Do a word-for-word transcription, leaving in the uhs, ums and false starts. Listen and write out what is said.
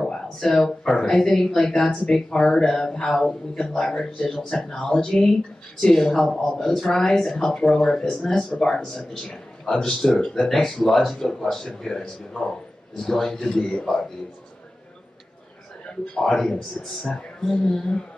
A while. So Perfect. I think like that's a big part of how we can leverage digital technology to help all boats rise and help grow our business regardless of the channel. Understood. The next logical question here, as you know, is going to be about the audience itself. Mm-hmm.